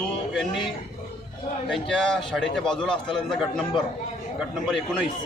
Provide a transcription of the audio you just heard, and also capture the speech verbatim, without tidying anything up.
यांनी त्यांच्या शाळेच्या बाजूला असलेला त्यांचा गट नंबर गट नंबर एकोणीस.